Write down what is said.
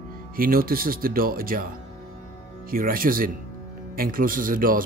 He notices the door ajar. He rushes in and closes the doors.